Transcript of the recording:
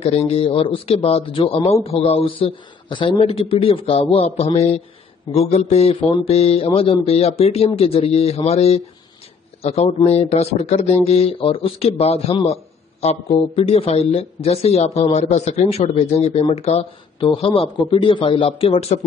करेंगे और उसके बाद जो अमाउंट होगा उस असाइनमेंट की पीडीएफ का वो आप हमें गूगल पे, फोन पे, अमेजन पे या पेटीएम के जरिए हमारे अकाउंट में ट्रांसफर कर देंगे। और उसके बाद हम आपको पीडीएफ फाइल, जैसे ही आप हमारे पास स्क्रीनशॉट भेजेंगे पेमेंट का, तो हम आपको पीडीएफ फाइल आपके व्हाट्सएप।